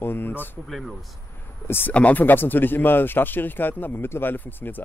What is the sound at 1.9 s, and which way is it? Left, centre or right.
Speech, left.